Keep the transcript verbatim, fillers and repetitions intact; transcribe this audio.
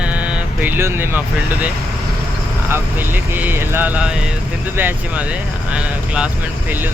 పెళ్ళి ఉంది మా ఫ్రెండ్ది. ఆ పెళ్ళికి వెళ్ళాలా. టెన్త్ బ్యాచ్ మాది, ఆయన క్లాస్మేట్ పెళ్ళి.